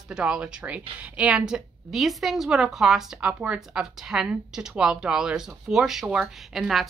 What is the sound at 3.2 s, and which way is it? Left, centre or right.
A woman's voice, centre.